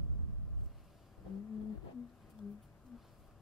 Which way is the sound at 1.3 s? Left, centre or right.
Left.